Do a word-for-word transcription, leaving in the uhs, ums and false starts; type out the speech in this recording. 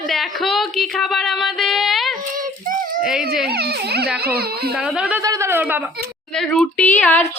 দেখো কি খাবার আমাদের, এই যে দেখো, দাঁড়াও দাঁড়াও দাঁড়াও দাঁড়াও বাবা, রুটি আর।